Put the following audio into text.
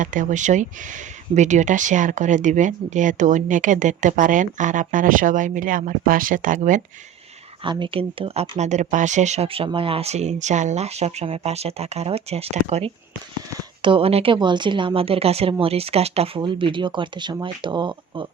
সাথে অবশ্যই ভিডিওটা শেয়ার করে দিবেন, যেহেতু অন্যকে দেখতে পারেন। আর আপনারা সবাই মিলে আমার পাশে থাকবেন। আমি কিন্তু আপনাদের পাশে সব সময় আসি ইনশাআল্লাহ, সব সময় পাশে থাকারও চেষ্টা করি। তো অনেকে বলছিল আমাদের গাছের মরিচ গাছটা ফুল ভিডিও করতে সময়, তো।